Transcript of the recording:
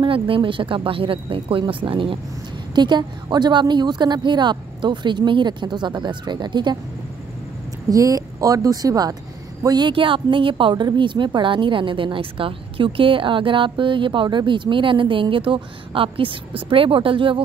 में रख दें, बेशक आप बाहर रख दें, कोई मसला नहीं है, ठीक है। और जब आपने यूज़ करना फिर आप तो फ्रिज में ही रखें तो ज़्यादा बेस्ट रहेगा, ठीक है। ये और दूसरी बात वो ये कि आपने ये पाउडर बीच में पड़ा नहीं रहने देना इसका, क्योंकि अगर आप ये पाउडर बीच में ही रहने देंगे तो आपकी स्प्रे बॉटल जो है वो।